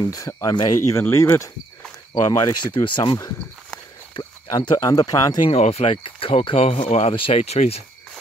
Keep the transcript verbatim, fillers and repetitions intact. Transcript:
I may even leave it, or I might actually do some under underplanting of like cocoa or other shade trees.